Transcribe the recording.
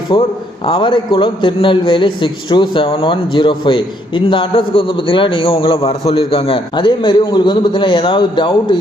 4, Avaraikulam, Tirunelveli 627105. இந்த அட்ரஸ்க்கு வந்து பார்த்தீங்கன்னா நீங்கள் உங்களை வர சொல்லியிருக்காங்க. அதே மாதிரி உங்களுக்கு வந்து பார்த்தீங்கன்னா ஏதாவது டவுட்